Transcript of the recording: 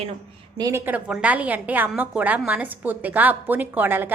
నేను ఇక్కడ ఉండాలి అంటే అమ్మ కూడా మనస్ఫూర్తిగా అప్పుని కోడలుగా.